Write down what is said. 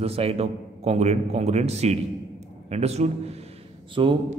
The side of congruent CD. Understood? So.